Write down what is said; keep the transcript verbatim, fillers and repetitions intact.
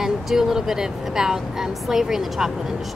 And do a little bit of about um, slavery in the chocolate industry.